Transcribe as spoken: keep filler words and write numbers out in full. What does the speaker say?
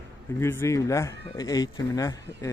Yüzüyle eğitimine.